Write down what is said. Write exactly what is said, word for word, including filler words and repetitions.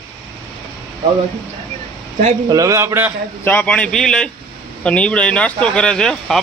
એટલે હવે આપણે ચા પાણી પી લઈ અને ઈવડે નાસ્તો કરે છે.